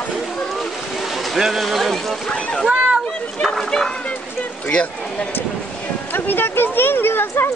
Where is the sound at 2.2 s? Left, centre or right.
Left.